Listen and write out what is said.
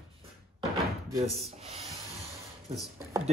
This